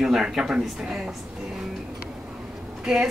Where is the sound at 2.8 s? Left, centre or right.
Centre.